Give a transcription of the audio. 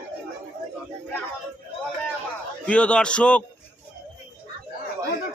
প্রিয় দর্শক।